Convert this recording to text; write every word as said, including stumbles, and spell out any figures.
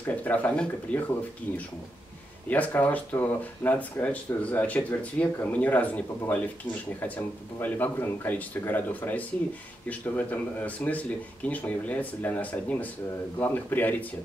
Петра Фоменко приехала в Кинешму. Я сказал, что надо сказать, что за четверть века мы ни разу не побывали в Кинешме, хотя мы побывали в огромном количестве городов России, и что в этом смысле Кинешма является для нас одним из главных приоритетов.